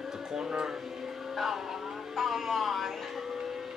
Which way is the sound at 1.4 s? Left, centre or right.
Centre.